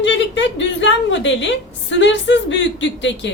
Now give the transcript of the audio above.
Öncelikle düzlem modeli sınırsız büyüklükteki.